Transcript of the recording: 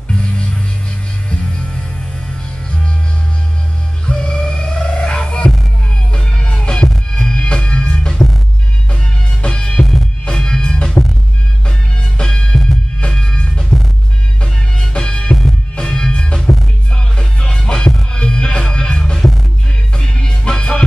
Your time is up, my time is now. You can't see me, my time.